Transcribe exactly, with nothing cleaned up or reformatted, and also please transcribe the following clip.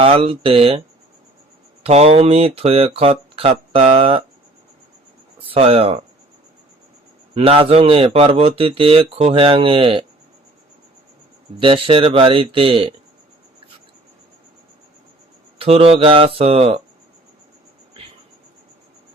때 도움이 될 것 같아서요. 나중에 পরবর্তীতে, 고향에 দেশের বাড়িতে, 들어가서।